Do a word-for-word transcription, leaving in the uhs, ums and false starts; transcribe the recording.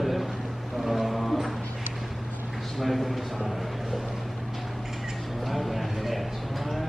Uh, smile po muna sa camera. Smile, yan, ganyan. Smile.